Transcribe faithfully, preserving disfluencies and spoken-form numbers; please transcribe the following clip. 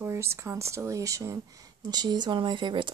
Taurus constellation, and she's one of my favorites.